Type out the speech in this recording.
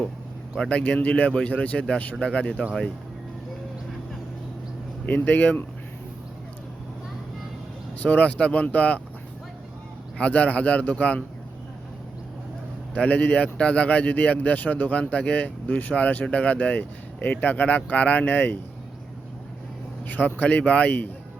কয়টা গেঞ্জি লয়ে বসে রয়েছে, 150 টাকা দিতে হয়। ইন থেকে চৌরাস্তা পর্যন্ত হাজার হাজার দোকান। তাহলে যদি একটা জায়গায় যদি 100-150 দোকান থাকে, 200-250 টাকা দেয়, এই টাকাটা কারা নেয়? সব খালি ভাই।